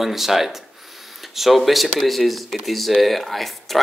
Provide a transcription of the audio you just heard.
Inside. So basically it is I've tried.